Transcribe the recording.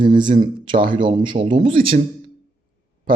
Dilinizin cahil olmuş olduğumuz için.